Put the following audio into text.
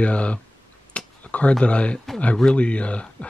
A card that I really